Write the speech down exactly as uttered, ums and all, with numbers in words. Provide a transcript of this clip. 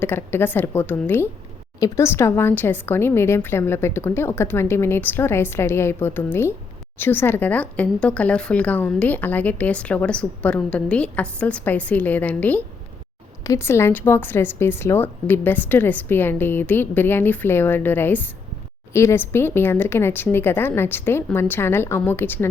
కరెక్ట్గా సరిపోతుంది. ఇప్పుడు స్టవ్ ఆన్ చేసుకొని మీడియం ఫ్లేమ్లో పెట్టుకుంటే ఒక ట్వంటీ మినిట్స్లో రైస్ రెడీ అయిపోతుంది. చూసారు కదా, ఎంతో కలర్ఫుల్గా ఉంది. అలాగే టేస్ట్లో కూడా సూపర్ ఉంటుంది. అస్సలు స్పైసీ లేదండి. Kids lunch box రెసిపీస్లో the best recipe అండి ఇది, బిర్యానీ ఫ్లేవర్డ్ రైస్. ఈ రెసిపీ మీ అందరికీ నచ్చింది కదా? నచ్చితే మన ఛానల్ అమ్మో కిచెన్.